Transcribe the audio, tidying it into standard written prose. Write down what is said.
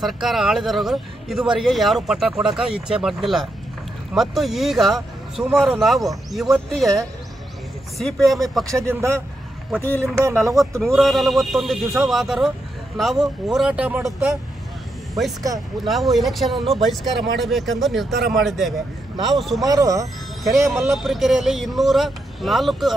ಸರ್ಕಾರ ಆಳಿದರು ಇದುವರೆಗೆ ಯಾರೂ ಪಟ್ಟ ಕೊಡೋಕೆ ಇಚ್ಛೆ ಮಾಡಲಿಲ್ಲ. ಮತ್ತು ಈಗ ಸುಮಾರು ನಾವು ಇವತ್ತಿಗೆ CPM ಪಕ್ಷದಿಂದ ವತಿಯಿಂದ 141 ದಿವಸವಾದರೂ ನಾವು ಹೋರಾಟ ಮಾಡುತ್ತಾ ನಾವು ಎಲೆಕ್ಷನನ್ನು ಬಹಿಷ್ಕಾರ ಮಾಡಬೇಕೆಂದು ನಿರ್ಧಾರ ಮಾಡಿದ್ದೇವೆ. ನಾವು ಸುಮಾರು ಕೆರೆ ಮಲ್ಲಪುರ ಕೆರೆಯಲ್ಲಿ 204.